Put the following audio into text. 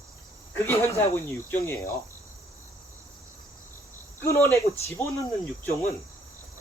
그게 현재 하고 있는 육종이에요. 끊어내고 집어넣는 육종은.